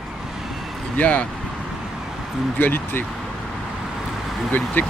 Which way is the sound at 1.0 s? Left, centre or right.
Left.